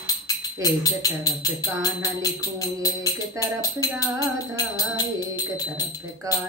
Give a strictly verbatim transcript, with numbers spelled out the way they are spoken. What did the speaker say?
एक तरफ कान्हा लिखूं एक तरफ राधा, एक तरफ कान्हा।